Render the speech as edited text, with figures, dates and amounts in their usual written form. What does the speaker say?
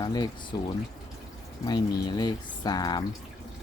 เลข0ไม่มีเลข3